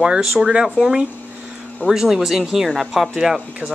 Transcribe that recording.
Wires sorted out for me. Originally it was in here and I popped it out because